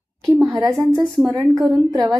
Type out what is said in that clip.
की महाराजांचं स्मरण करून प्रवास.